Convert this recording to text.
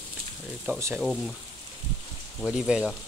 Cậu xe ôm vừa đi về rồi.